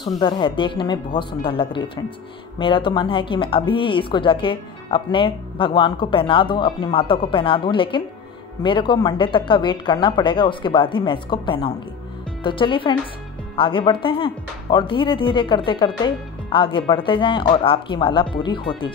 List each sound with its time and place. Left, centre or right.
0.0 s a woman's voice: centre